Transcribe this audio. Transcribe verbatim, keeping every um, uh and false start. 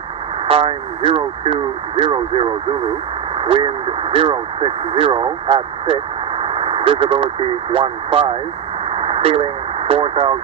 Time zero two zero zero Zulu, wind zero six zero at six, visibility one five, ceiling four thousand.